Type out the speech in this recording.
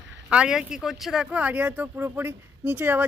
Area কি করছে দেখো, আরিয়া তো পুরোপুরি নিচে যাওয়ার।